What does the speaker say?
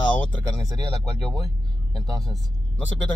A otra carnicería a la cual yo voy. Entonces, no se pierdan.